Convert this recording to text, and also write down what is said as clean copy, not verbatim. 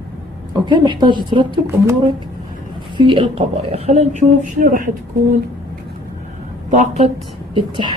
Okay، محتاج ترتب أمورك في القضايا. خلينا نشوف شنو راح تكون طاقة التحدي.